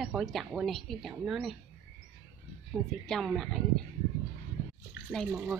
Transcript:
Khỏi chậu này, cái chậu nó nè, mình sẽ trồng lại. Đây mọi người.